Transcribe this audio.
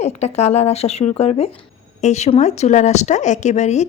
একটা কালার আসা শুরু করবে। এই সময় চুলার আঁচটা একেবারেই